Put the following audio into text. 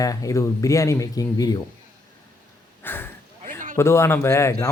இது ஒரு biryani making video. பொதுவாக நம்ம.